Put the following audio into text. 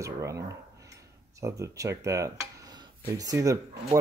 Runner. So I have to check that. But you can see what